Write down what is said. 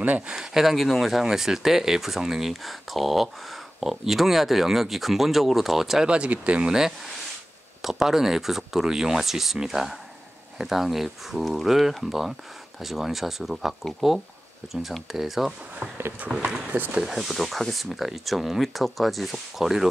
해당 기능을 사용했을 때 AF 성능이 더 이동해야 될 영역이 근본적으로 더 짧아지기 때문에 더 빠른 AF 속도를 이용할 수 있습니다. 해당 AF를 한번 다시 one shot으로 바꾸고 표준 상태에서 AF를 테스트 해보도록 하겠습니다. 2.5m까지 거리를.